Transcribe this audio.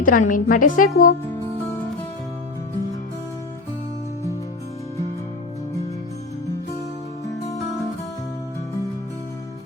3 minute માટે શેકવો.